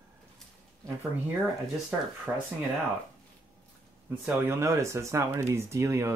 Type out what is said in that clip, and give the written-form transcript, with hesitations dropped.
And from here, I just start pressing it out. And so you'll notice it's not one of these Delio